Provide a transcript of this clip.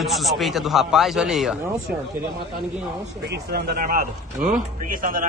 Suspeita do rapaz, olha aí, ó. Não, senhor, não queria matar ninguém não, senhor. Por que você tá andando armado? Hã? Por que você tá andando